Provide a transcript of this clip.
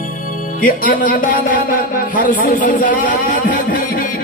की आनंदानं हरसून जाती धरती.